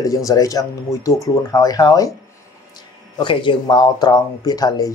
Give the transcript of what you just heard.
ដែលយើងសេរីឆ្អឹងមួយតួខ្លួនហើយហើយ OK យើងមកត្រង់ពាក្យថា